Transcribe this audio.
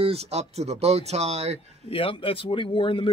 Up to the bow tie. Yeah, that's what he wore in the movie.